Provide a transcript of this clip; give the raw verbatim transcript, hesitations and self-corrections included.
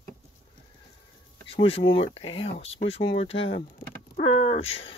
Smush one more, ow, smush one more time. Gosh.